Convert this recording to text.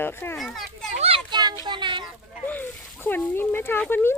ค่ะ อ้วนจังตัวนั้น ขนนิ่มไหมเท้าคนนิ่ม.